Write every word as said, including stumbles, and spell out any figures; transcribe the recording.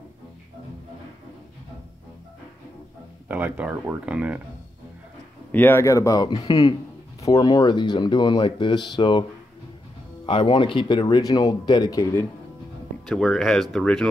I like the artwork on that. Yeah, I got about four more of these I'm doing like this, so I want to keep it original dedicated to where it has the original.